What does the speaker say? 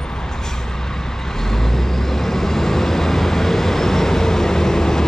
(no speech)